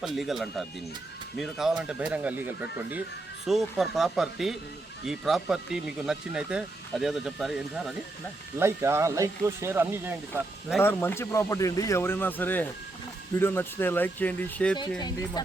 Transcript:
Legal అంటారు దీన్ని. మీరు కావాలంటే బహిరంగ లీగల్ పెట్టుకోండి. Super property. ఈ ప్రాపర్టీ మీకు నచ్చిందైతే అదేదో చెప్తారు, ఏం సార్ అది? లైక్, షేర్ అన్నీ చేయండి సార్. సార్, మంచి ప్రాపర్టీ అండి. ఎవరైనా సరే వీడియో నచ్చితే లైక్ చేయండి, షేర్ చేయండి. మా